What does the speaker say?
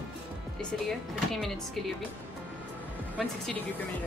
इसलिए 15 मिनट्स के लिए भी 160 डिग्री पे मैंने।